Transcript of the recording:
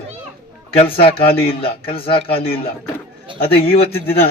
ಕೆಲಸ ಖಾಲಿ ಇಲ್ಲ, ಕೆಲಸ ಖಾಲಿ ಇಲ್ಲ ಅಂತ. ಅದೇ ಇವತ್ತಿನ ದಿನ.